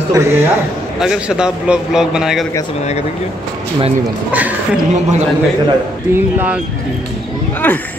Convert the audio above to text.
तो बज गए यार। अगर शदाब ब्लॉग बनाएगा तो कैसे बनाएगा देखिए। मैं नहीं बनाऊंगा। मैं बनाऊंगा। 3 लाख।